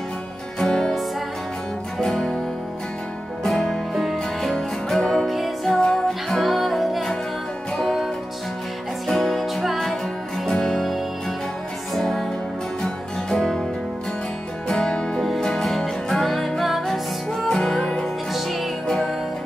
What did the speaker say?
And curse at the wind. He broke his own heart and I watched as he tried to reassemble it. And my mama swore that she would.